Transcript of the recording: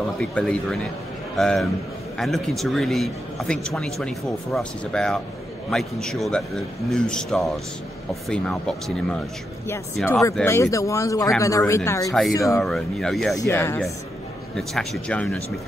I'm a big believer in it. And looking to really, I think 2024 for us is about making sure that the new stars of female boxing emerge. Yes, you know, to replace the ones who are going to retire and Taylor soon. And, you know, yeah. Natasha Jonas,